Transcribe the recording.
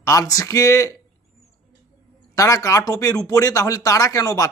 আজকে তারা কাট অফের উপরে, তাহলে তারা কেন বাদ?